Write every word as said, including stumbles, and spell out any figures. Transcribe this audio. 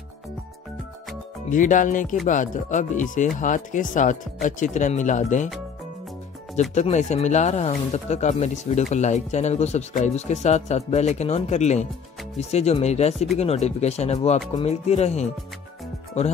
घी डालने के बाद अब इसे हाथ के साथ अच्छी तरह मिला दें। जब तक मैं इसे मिला रहा हूं तब तक आप मेरी इस वीडियो को लाइक, चैनल को सब्सक्राइब, उसके साथ साथ bell icon on कर लें, जिससे जो मेरी रेसिपी की नोटिफिकेशन है वो आपको मिलती रहे। और।